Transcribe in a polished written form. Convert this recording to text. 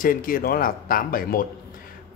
Trên kia nó là 871.